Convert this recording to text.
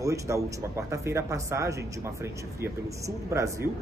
Noite da última quarta-feira, a passagem de uma frente fria pelo sul do Brasil.